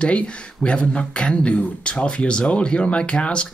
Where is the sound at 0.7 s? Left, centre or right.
Left.